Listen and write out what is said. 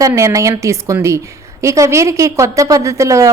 నిర్ణయం తీసుకుంది. ఇక వీరికి కొత్త పద్ధతిలో.